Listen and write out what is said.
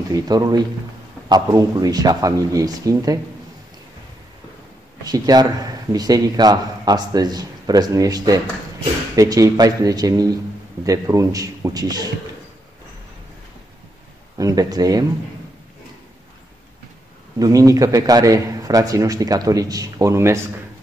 Mântuitorului, a pruncului și a familiei sfinte. Și chiar biserica astăzi prăznuiește pe cei 14.000 de prunci uciși în Betleem, duminică pe care frații noștri catolici o numesc